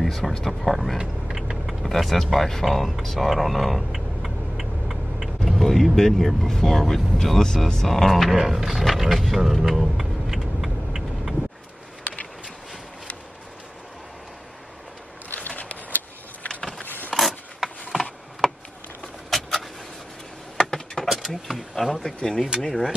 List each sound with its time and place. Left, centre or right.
0.0 s a sound: centre
0.4 s speech: centre
0.9 s vehicle: centre
1.8 s speech: centre
8.5 s roaring cats: centre
15.2 s a sound: left
17.1 s rub: centre
18.4 s a sound: centre
19.3 s vehicle: centre
20.5 s a sound: centre
21.1 s power windows: centre
22.6 s speech: centre